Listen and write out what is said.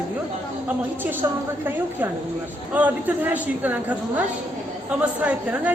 Ama hiç yaşanandan yok yani bunlar. Aa, bütün her şey yüklenen kadınlar ama sahiplenen.